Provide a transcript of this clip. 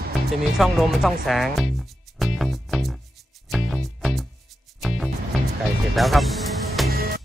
จะมีช่องลมช่องแสง ไก่เสร็จแล้วครับ